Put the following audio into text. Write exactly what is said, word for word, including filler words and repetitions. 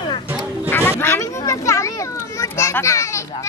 আমি।